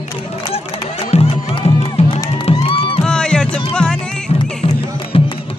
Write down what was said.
Oh, you're too funny.